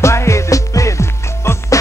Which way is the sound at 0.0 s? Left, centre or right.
Left.